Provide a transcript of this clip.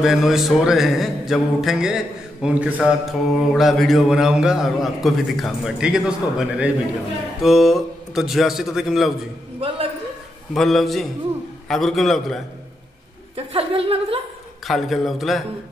बहनोई सो रहे हैं, जब उठेंगे उनके साथ थोड़ा वीडियो बनाऊंगा और आपको भी दिखाऊंगा। ठीक है दोस्तों, बने रहे वीडियो में। ତ ଝିଅ ଆସୁଛି, ତୋତେ କେମିତି ଲାଗୁଛି? ଭଲ ଲାଗୁଛି। ଭଲ ଲାଗୁଛି? ଆଗରୁ କେମିତି ଲାଗୁଥିଲା? ଖାଲି ଖାଲି ଲାଗୁଥିଲା। ଖାଲି ଖାଲି ଲାଗୁଥିଲା।